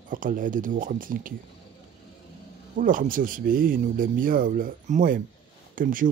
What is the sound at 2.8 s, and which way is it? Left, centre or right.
Speech, right.